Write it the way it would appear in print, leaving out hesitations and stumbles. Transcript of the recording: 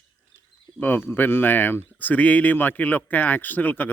പിന്നെ സിറിയയിലെയും ബാക്കിയുള്ളൊക്കെ ആക്ഷനുകൾക്കകത്ത്.